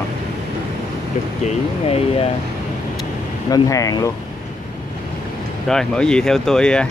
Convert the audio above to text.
Trực chỉ ngay ngân hàng luôn. Rồi, mời gì theo tôi.